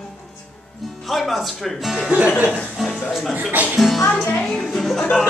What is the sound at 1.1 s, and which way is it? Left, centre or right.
Speech, centre.